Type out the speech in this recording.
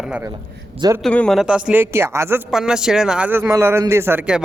करणाऱ्याला. जर तुम्ही म्हणत असले की आजच 50 शेळ्या, आजच मला रणधीरसारख्या.